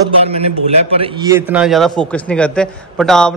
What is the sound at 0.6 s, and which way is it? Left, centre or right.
A man's voice, centre.